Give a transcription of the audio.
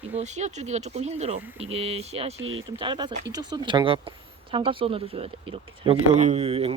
이거 씨앗 주기가 조금 힘들어. 이게 씨앗이 좀 짧아서 이쪽 손 장갑. 장갑손으로 줘야 돼. 이렇게 잘 여기.